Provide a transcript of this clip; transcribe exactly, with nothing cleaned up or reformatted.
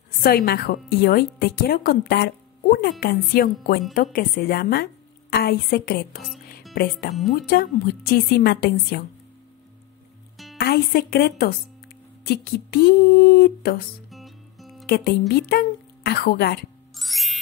Soy Majo y hoy te quiero contar una canción cuento que se llama Hay Secretos. Presta mucha, muchísima atención. Hay secretos chiquititos que te invitan a jugar.